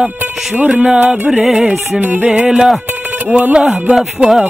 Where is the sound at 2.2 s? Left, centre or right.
Centre.